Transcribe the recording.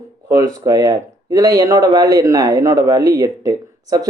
Whole square. இதில் என்னோட value என்ன? என்னோட வேல்யூ 8.